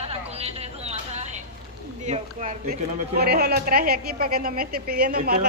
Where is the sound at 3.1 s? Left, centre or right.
Right.